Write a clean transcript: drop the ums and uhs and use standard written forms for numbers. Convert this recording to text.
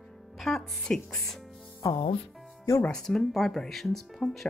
Part 6 of your Rusterman Vibrations poncho.